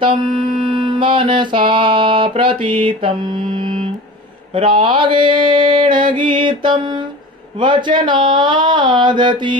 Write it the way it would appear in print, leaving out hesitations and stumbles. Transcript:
मनसा प्रतीतं रागेण गीतं वचनादतीतं।